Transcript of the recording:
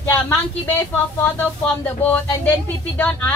Yeah, Monkey Bay for photo from the boat, and then Phi Phi Don.